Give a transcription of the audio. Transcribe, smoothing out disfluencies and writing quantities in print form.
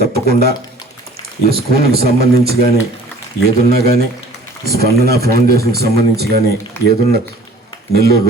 తప్పకుండా ఈ స్కూల్కి సంబంధించి కానీ ఏదున్నా కానీ, స్పందన ఫౌండేషన్కి సంబంధించి కానీ ఏదున్నా నెల్లూరు.